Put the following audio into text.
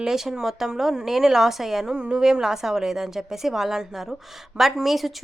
Relation మొత్తంలో నేనే loss అయ్యాను, నువ్వేం లాస్ అవ్వలేదు అని చెప్పేసి వాళ్ళు అంటున్నారు. బట్ మీ.